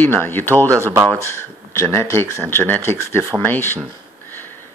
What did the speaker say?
You told us about genetics and genetics deformation.